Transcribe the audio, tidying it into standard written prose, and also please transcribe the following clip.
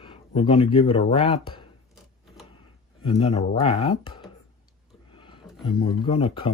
We're going to give it a wrap and then a wrap, and we're going to come